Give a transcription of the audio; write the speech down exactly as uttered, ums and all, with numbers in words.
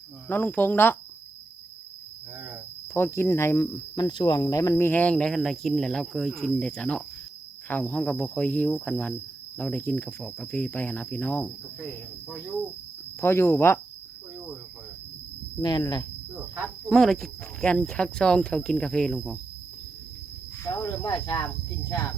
เนาะลุงพงษ์เนาะ เออ พอกินให้มันส่วงได้มันมีแห้งได้คันได้กินแล้วเราเคยกินได้จ้ะเนาะข้าวห้องก็บ่ค่อยหิวคันวัน เราได้กินกาแฟกาแฟไปหั้นนะพี่น้อง กาแฟพออยู่ พออยู่บ่ พออยู่พอ แม่นเลย เออครับ เมื่อเราจะกันชักซองเขากินกาแฟลุงพงษ์ เช้าเลยมาชามกินชาม